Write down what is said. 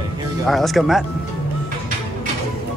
Here we go. All right, let's go, Matt.